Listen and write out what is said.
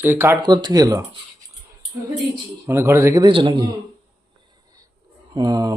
এই কাঠ কোথা থেকে এলো? রেখে দিয়েছি। মানে ঘরে রেখে দিয়েছো নাকি?